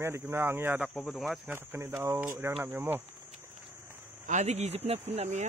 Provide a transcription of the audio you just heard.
Dikimna angni adakbaba donga, chinga sakgni da·o re·angna am·engamo. Adi gijipna pun am·enga.